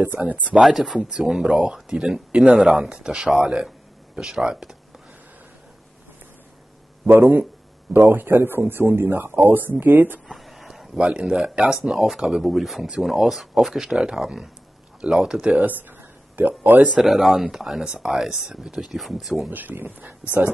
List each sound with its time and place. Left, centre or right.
0.2 s a man's voice: right
0.6 s speech: centre
7.1 s a man's voice: right
10.3 s a sound: centre
11.0 s a man's voice: centre
16.3 s speech: right
16.9 s speech: centre
19.5 s speech: right